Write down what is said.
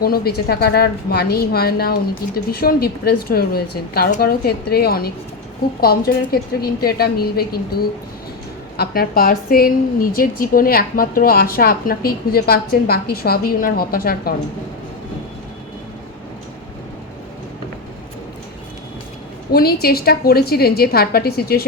কোনো বেঁচে থাকার আর মানেই হয় না। উনি কিন্তু ভীষণ ডিপ্রেসড হয়ে রয়েছেন। কারো কারো ক্ষেত্রে, অনেক খুব কমজনের ক্ষেত্রে কিন্তু এটা মিলবে, কিন্তু আপনার পার্সন নিজের জীবনে একমাত্র আশা আপনাকেই খুঁজে পাচ্ছেন, বাকি সবই ওনার হতাশার কারণ। উনি চেষ্টা করেছিলেন যে third party situation.